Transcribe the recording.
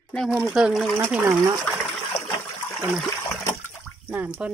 ในฮ่มเคิ่งหนึ่งเนาะพี่น้องเนาะ นะ น้ำเพิ่น